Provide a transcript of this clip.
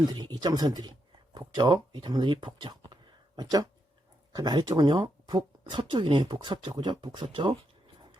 이 점선들이 북쪽, 이 점선들이 북쪽. 맞죠? 그럼 아래쪽은요, 북서쪽이네요. 북서쪽, 그죠? 북서쪽.